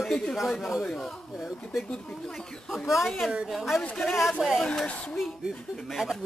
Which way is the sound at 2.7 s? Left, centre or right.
Centre.